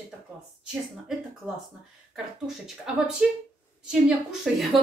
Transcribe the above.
Это класс. Честно, это классно. Картошечка. А вообще, чем я кушаю, я вам